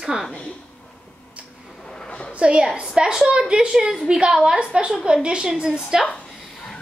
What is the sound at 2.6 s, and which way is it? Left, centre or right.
A woman's voice, centre.